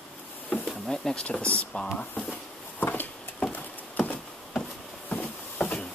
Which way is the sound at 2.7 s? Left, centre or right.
Left.